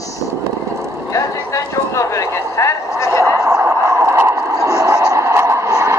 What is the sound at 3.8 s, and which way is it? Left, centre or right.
Vehicle, right.